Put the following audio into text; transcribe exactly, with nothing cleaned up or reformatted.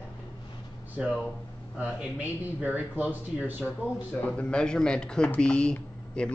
So uh, it may be very close to your circle, so the measurement could be, it